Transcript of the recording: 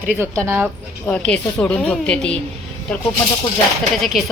रात्री झोपताना केस सोडून झोपते ती, तर खूप म्हणजे खूप जास्त त्याचे केस.